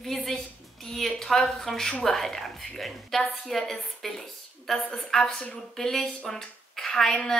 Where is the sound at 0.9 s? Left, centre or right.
Centre.